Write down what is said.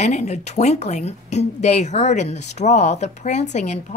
And in a twinkling they heard in the straw the prancing and